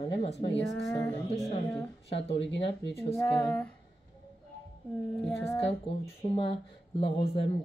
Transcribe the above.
Անեմ, ասում եմ ես կսանեմ, դե սանրի։ Շատ օրիգինալ պրիչոսկա է։ Պրիչոսկան կոչվում է լղոզեմ։